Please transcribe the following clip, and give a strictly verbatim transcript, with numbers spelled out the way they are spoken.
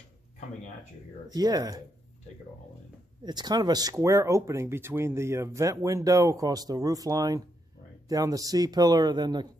Coming at you here. It's Yeah. hard to take it all in. It's kind of a square opening between the uh, vent window across the roof line, Right. down the C pillar, then the